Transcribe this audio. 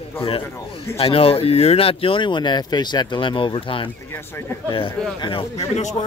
Go to a good home. I know you're not the only one that faced that dilemma over time. Yes, I do. Yeah. I know. Remember those words?